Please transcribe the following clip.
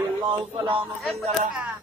الله فلا مضل له.